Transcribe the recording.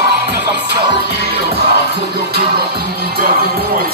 'Cause I'm so ill. I pull up in my blue devil.